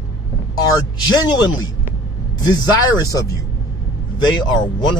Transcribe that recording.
are genuinely desirous of you, they are 100.